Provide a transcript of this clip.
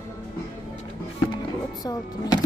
36 000.